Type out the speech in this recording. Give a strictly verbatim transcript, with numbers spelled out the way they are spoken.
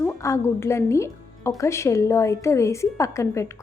ఆ గుడ్లన్నీ ఒక షెల్లో అయితే వేసి పక్కన పెట్టుకో.